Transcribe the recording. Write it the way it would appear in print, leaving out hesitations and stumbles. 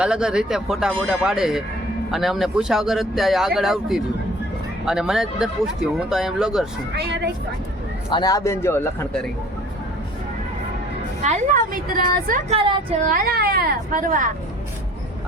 અલગ જ રીતે ફોટા બોટા પાડે છે અને અમને પૂછ્યા વગર જ ત્યાં આગળ આવતી રહ્યું અને મને જ પૂછતી, હું તો એમ બ્લોગર છું. અને આ બેન જો લખણ કરી. હેલો મિત્ર, શું કરો છો? હાલો આયા ફરવા.